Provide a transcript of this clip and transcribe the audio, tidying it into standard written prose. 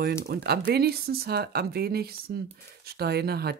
Und am wenigsten Steine hat